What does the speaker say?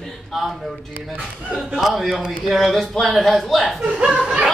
I'm no demon. I'm the only hero this planet has left.